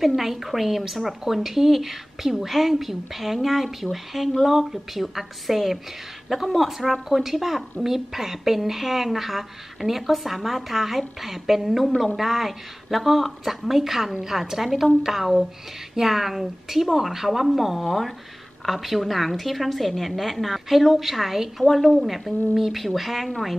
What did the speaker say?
เป็น night cream สำหรับคนที่ผิวแห้งผิวแพ้ง่าย ผิวแห้งลอกหรือผิวอักเสบ แล้วก็เหมาะสำหรับคนที่แบบมีแผลเป็นแห้งนะคะ อันนี้ก็สามารถทาให้แผลเป็นนุ่มลงได้ แล้วก็จะไม่คันค่ะ จะได้ไม่ต้องเกา อย่างที่บอกนะคะว่าหมอ ผิวหนังที่ฝรั่งเศสเนี่ยแนะนำให้ลูกใช้ เพราะว่าลูกเนี่ยเป็นมีผิวแห้งหน่อย